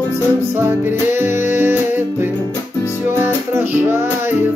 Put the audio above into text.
Солнцем согретым все отражает.